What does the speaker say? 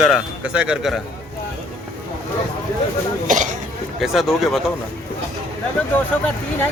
करा, कसा है करकरा? कैसा दोगे, बताओ ना. 200 का तीन है.